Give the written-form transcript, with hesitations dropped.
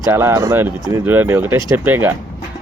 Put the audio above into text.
చాలా ఆనందం అనిపించింది. చూడండి, ఒకటే స్టెప్పేగా.